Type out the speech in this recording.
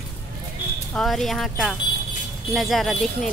और यहाँ का नज़ारा देखने।